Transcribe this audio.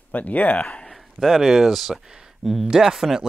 But yeah, that is definitely